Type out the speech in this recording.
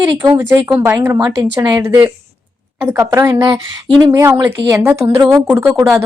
காவேரிக்கும் விஜய்க்கும் பயங்கரமா டென்ஷன் ஆயிடுது. அதுக்கப்புறம் என்ன, இனிமே அவங்களுக்கு எந்த தொந்தரவும் கொடுக்க கூடாது.